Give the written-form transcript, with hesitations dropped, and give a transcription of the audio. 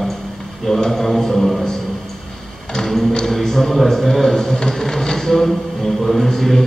llevar a cabo su evaluación. Mientras realizamos la descarga de los casos por posición, podemos ir.